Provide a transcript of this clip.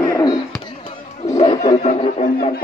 Saiful Bahri umpan.